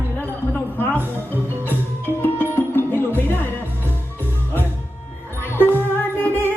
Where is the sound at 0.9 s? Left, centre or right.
Right.